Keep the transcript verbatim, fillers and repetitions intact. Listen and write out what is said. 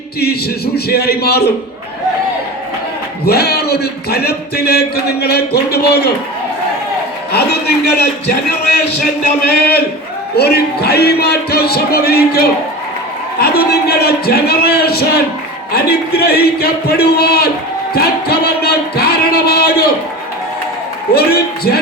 ശുശ്രൂഷയായി മാറും. വേറൊരു തലത്തിലേക്ക് നിങ്ങളെ കൊണ്ടുപോകും. അത് നിങ്ങളുടെ ജനറേഷന്റെ മേൽ ഒരു കൈമാറ്റം സംഭവിക്കും. അത് നിങ്ങളുടെ ജനറേഷൻ അനുഗ്രഹിക്കപ്പെടുവാൻ തക്കവണ്ണം കാരണമാകും. ഒരു.